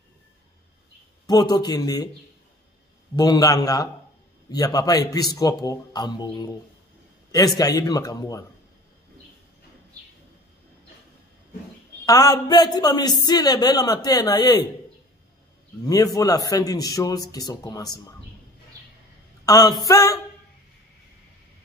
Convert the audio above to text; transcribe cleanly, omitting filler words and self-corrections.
Mpo tokende bonganga ya papa episkopo Ambongo. Eske ayebi makambo wana? Abeti bamisile ebele na mateya na ye. Mieux vaut la fin d'une chose que son commencement. Enfin.